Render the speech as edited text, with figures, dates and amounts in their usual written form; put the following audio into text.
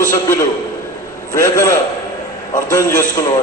సభ్యులు వేదన అర్థం చేసుకున్నవారు.